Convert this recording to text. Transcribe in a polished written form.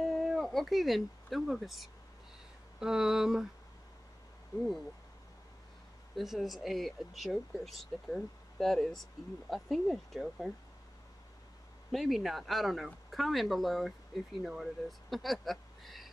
Okay then, don't focus. Ooh. This is a Joker sticker. That is evil. I think it's Joker. Maybe not. I don't know. Comment below if you know what it is.